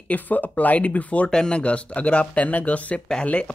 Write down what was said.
If applied before 10 अगस्त, अगर आप 10 अगस्त से पहले।